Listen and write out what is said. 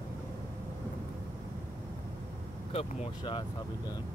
A couple more shots, I'll be done.